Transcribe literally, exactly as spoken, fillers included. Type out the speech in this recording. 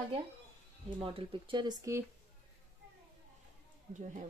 आ गया। ये model picture इसकी जो है।